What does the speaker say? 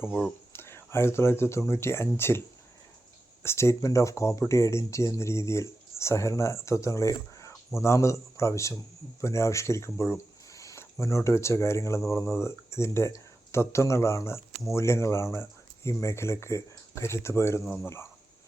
1995-ൽ statement of cooperative identity എന്ന രീതിയിൽ സഹകരണ തത്വങ്ങളെ മൂന്നാമത് പ്രാവശ്യം പുനരാവിഷ്കരിക്കുമ്പോഴും മുന്നോട്ട് വെച്ച കാര്യങ്ങളെന്ന് പറയുന്നത് ഇതിന്റെ തത്വങ്ങളാണ്, മൂല്യങ്ങളാണ് ഈ മേഖലയ്ക്ക് കരുത്ത് പകരുന്നതെന്നുള്ളതാണ്.